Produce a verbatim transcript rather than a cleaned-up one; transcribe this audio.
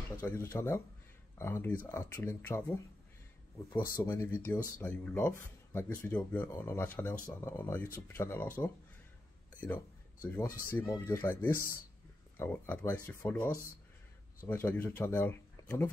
Subscribe to our YouTube channel. Our handle is at Trulink Travel. We post so many videos that you love. Like this video will be on, on our channels and on our YouTube channel also. You know, so if you want to see more videos like this, I would advise you follow us, subscribe to our YouTube channel, and don't